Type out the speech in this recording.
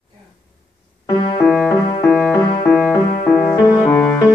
Go.